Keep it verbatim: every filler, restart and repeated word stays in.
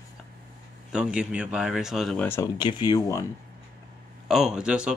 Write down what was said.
Don't give me a virus, otherwise I will give you one. Oh, just